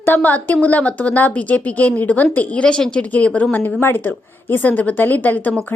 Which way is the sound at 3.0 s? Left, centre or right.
Left.